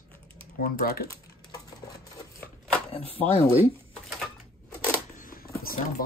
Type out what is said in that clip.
Horn bracket. And finally, the sound box.